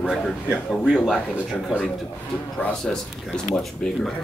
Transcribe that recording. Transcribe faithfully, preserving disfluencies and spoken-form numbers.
Record. Yeah. A real lacquer that you're cutting to, to process Okay. is much bigger.